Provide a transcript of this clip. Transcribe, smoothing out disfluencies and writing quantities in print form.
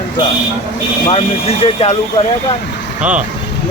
મારા મિસિસે ચાલુ કર્યા હતા ને. હા.